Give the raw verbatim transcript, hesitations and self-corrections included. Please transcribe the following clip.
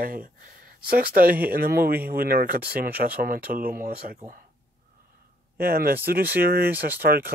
Sucks that he, in the movie we never got to see him transform into a little motorcycle. Yeah, and the studio series I started.